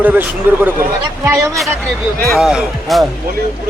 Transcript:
বেশ সুন্দর করে করো। এটা ফ্রাই হবে, এটা গ্রেভি হবে। হ্যাঁ হ্যাঁ।